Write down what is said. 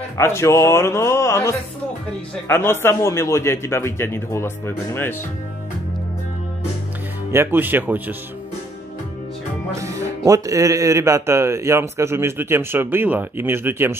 А в черно, оно, Даже слух ріже. Оно само мелодия тебя вытянет, голос твой, понимаешь? Яку ще хочеш? Чого, можна так? Вот, ребята, я вам скажу, между тем, что было, и между тем,